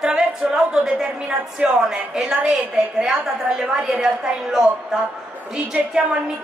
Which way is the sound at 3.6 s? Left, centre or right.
Centre.